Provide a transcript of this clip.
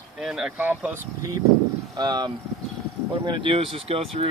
in a compost heap. What I'm going to do is just go through.